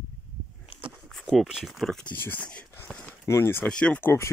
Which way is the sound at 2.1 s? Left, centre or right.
Left.